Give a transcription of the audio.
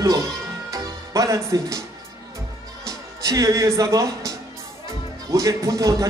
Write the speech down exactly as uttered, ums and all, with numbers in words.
Low. Balance it. Three years ago, we get put out.